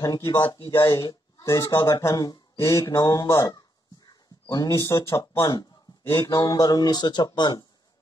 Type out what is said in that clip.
गठन की बात की जाए तो इसका गठन 1 नवंबर 1956, 1 नवंबर 1956।